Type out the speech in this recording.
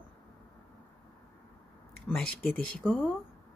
맛있게 드시고.